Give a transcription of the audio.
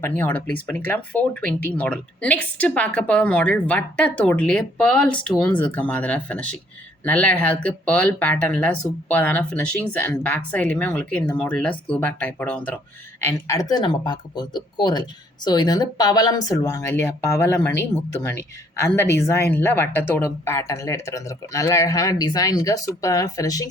பண்ணி order place பண்ணிக்கலாம். 420 model. Next பார்க்க போகிற மாடல் வட்டத்தோட்லேயே பேர்ல் ஸ்டோன்ஸ் இருக்க மாதிரி ஃபினிஷிங். நல்ல அழகாக இருக்குது. பேர்ல் பேட்டர்னில் சூப்பரான finishings. And back சைட்லையுமே உங்களுக்கு இந்த மாடலில் ஸ்க்ரூ பேக் டைப்போட வந்துடும். அண்ட் அடுத்து நம்ம பார்க்க போகிறது கோரல். ஸோ இது வந்து பவளம் சொல்லுவாங்க இல்லையா, பவளமணி முத்துமணி, அந்த டிசைனில் வட்டத்தோட பேட்டர்னில் எடுத்துகிட்டு வந்திருக்கும். நல்ல அழகான டிசைனுங்க, சூப்பரான ஃபினிஷிங்.